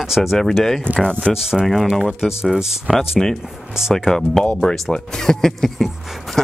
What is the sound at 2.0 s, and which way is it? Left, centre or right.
Speech, centre.